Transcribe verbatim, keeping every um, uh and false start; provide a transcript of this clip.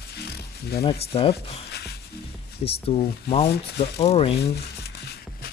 The next step is to mount the O-ring.